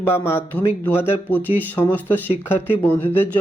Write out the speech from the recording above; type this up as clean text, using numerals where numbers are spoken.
বা মাধ্যমিক 2025 সমস্ত শিক্ষার্থী বন্ধুদের।